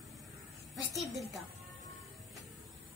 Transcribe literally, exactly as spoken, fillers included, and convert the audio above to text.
First ఇది దిద్దాం.